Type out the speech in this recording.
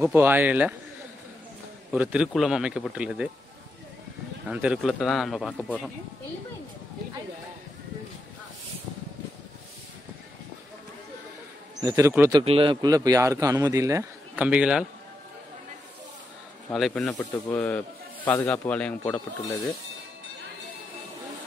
முகப்பு வாயில ஒரு திருக்குளம் அமைக்கப்பட்டுள்ளது. அந்த திருக்குளத்தை தான் நம்ம பார்க்க போகிறோம். இந்த திருக்குளத்துக்குள்ள இப்போ யாருக்கும் அனுமதி இல்லை. கம்பிகளால் வலை பின்னப்பட்டு பாதுகாப்பு வளையம் போடப்பட்டுள்ளது.